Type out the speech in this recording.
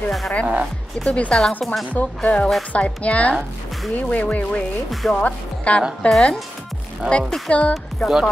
Juga keren. Itu bisa langsung masuk ke websitenya di www.cartentactical.com.